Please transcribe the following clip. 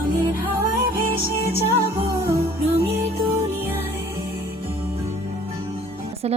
রঙের হাওয়ায় ভেসে যাব রঙের দুনিয়ায়। আসসালামু।